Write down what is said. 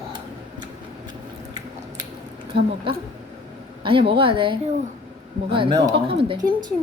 그만 먹을까? 아니야, 먹어야 돼. 매워. 안 먹어야 돼. 매워. 꿀꺽 하면 돼. 김치.